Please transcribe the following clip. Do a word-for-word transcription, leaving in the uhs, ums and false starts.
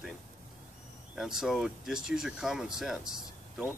And so just use your common sense. Don't